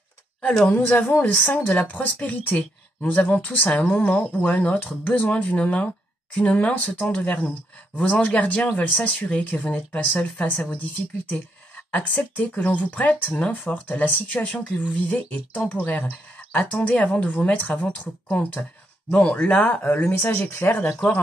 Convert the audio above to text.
Alors, nous avons le 5 de la prospérité. Nous avons tous à un moment ou à un autre besoin d'une main, qu'une main se tende vers nous. Vos anges gardiens veulent s'assurer que vous n'êtes pas seul face à vos difficultés. Acceptez que l'on vous prête main forte. La situation que vous vivez est temporaire. Attendez avant de vous mettre à votre compte. Bon, là, le message est clair, d'accord?